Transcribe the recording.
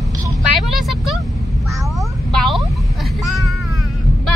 Bye बोलो सबको. बाओ.